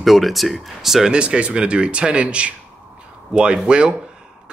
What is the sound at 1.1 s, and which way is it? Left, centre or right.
Speech, centre.